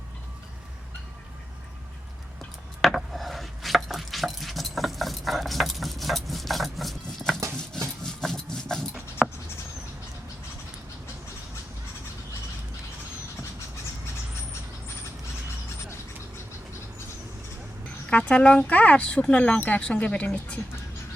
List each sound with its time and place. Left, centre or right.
2.8 s chopping: centre
8.0 s rub: centre
9.2 s a sound: centre
18.1 s speech: centre